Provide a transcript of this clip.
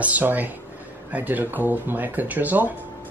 So I did a gold mica drizzle.